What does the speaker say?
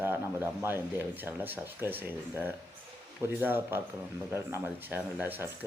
நமது அம்மா என் தேவன் சேனலை சப்ஸ்கிரைப் செய்யுங்க. புதிதாக பார்க்குற நண்பர்கள் நமது சேனலை சப்ஸ்கிரைப்.